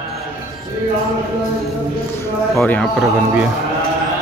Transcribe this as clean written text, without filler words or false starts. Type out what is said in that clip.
और यहाँ पर हवन भी है।